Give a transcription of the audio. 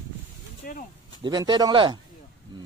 Diben tedong le.